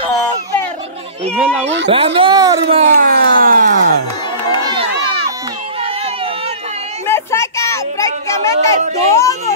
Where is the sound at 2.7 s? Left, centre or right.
Right.